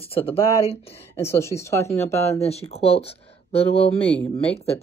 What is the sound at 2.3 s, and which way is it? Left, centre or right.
Speech, left.